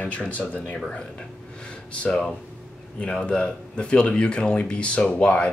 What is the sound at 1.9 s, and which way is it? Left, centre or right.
Speech, left.